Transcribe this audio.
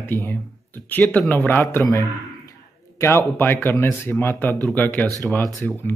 हैं। तो चैत्र नवरात्र में क्या उपाय करने से माता दुर्गा के आशीर्वाद से।